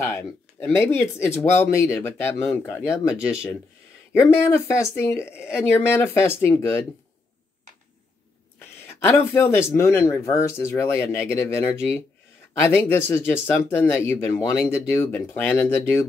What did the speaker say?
Time. And maybe it's well needed with that moon card. You have Magician. You're manifesting, and you're manifesting good. I don't feel this moon in reverse is really a negative energy. I think this is just something that you've been wanting to do, been planning to do.